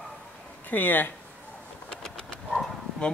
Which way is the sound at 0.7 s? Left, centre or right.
Left.